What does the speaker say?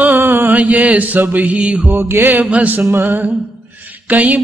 ये सब ही हो गए भस्म। कई।